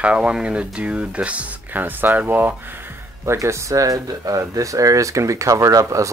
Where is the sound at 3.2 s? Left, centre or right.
Right.